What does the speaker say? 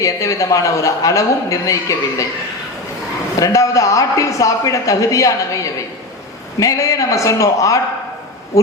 எந்த விதமான ஒரு அளவும் நிர்ணயிக்கவில்லை. ரெண்டாவது, ஆட்டில் சாப்பிட தகுதியானவை எவை? மேலேயே நம்ம சொன்னோம்,.